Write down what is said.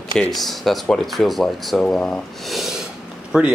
case. That's what it feels like. So pretty